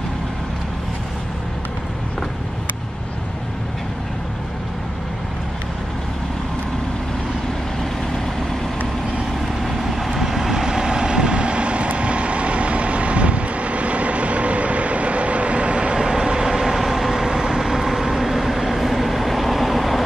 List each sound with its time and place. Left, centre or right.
9.6 s vehicle: centre; by 15.9 s right
15.9 s vehicle: centre